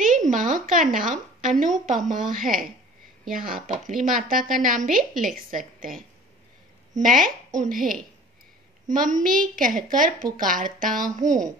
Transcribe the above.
मेरी माँ का नाम अनुपमा है। यहाँ आप अपनी माता का नाम भी लिख सकते हैं। मैं उन्हें मम्मी कहकर पुकारता हूँ।